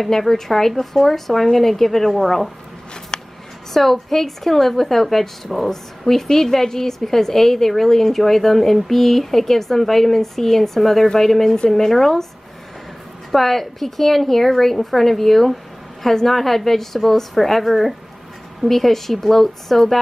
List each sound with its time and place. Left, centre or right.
0.0 s a woman's voice: centre
3.1 s a sound: left
3.7 s a woman's voice: centre
13.3 s a woman's voice: centre